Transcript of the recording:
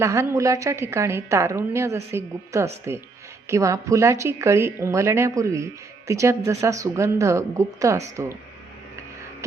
लहान मुलाच्या ठिकाणी तारुण्य जसे गुप्त असते किंवा फुलाची कळी उमलण्यापूर्वी तिच्यात जसा सुगंध गुप्त असतो.